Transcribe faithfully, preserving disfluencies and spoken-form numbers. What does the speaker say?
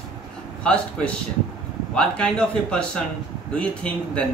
First question, what kind of a person do you think the